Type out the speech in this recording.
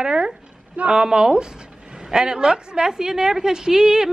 Almost. And it looks messy in there because she